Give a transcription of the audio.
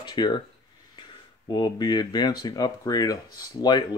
Here. We'll be advancing upgrade slightly.